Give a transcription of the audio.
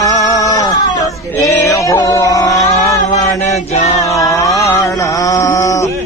एहो आवन जाना।